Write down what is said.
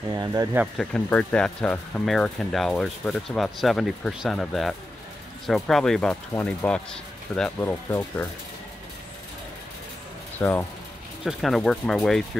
And I'd have to convert that to American dollars, but it's about 70% of that. So probably about 20 bucks for that little filter. So just kind of work my way through.